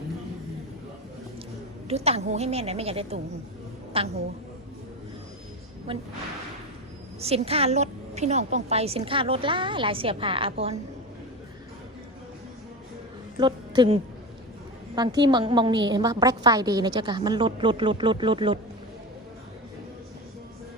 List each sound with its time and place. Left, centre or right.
1.9 s a woman's voice: right
5.9 s a woman's voice: centre
7.2 s a woman's voice: right
13.4 s a woman's voice: centre